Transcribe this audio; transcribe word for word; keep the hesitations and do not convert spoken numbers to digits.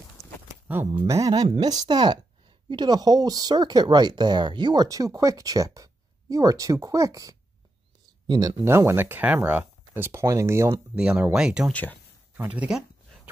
Oh man, I missed that. You did a whole circuit right there. You are too quick, Chip. You are too quick. You know when the camera is pointing the, the other way, don't you? You wanna do it again?